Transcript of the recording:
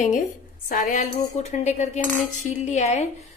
सारे आलूओं को ठंडे करके हमने छील लिया है।